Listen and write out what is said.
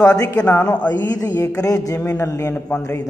ಅದಕ್ಕೆ ನಾನು 5 ಎಕರೆ ಜಮೀನಲ್ಲಿ ಏನಪ್ಪ ಅಂದರೆ.